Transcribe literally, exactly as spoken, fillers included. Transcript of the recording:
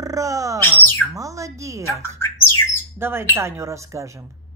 Ура! Молодец! Давай Таню расскажем.